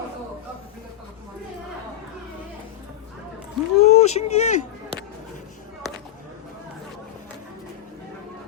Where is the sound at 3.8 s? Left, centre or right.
Centre.